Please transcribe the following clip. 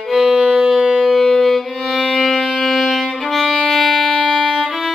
(no speech)